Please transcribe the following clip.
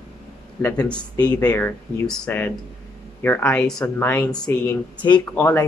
Let them stay there, you said, your eyes on mine saying, take all I